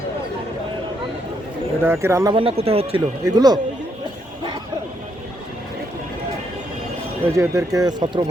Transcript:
এটা কি রান্না বান্না কোথায় হচ্ছিল এগুলো? এই যে এদেরকে ছত্র।